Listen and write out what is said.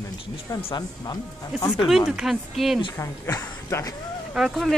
Menschen, nicht beim Sandmann, beim Es ist grün, du kannst gehen. Ich kann. Danke. Aber guck mal,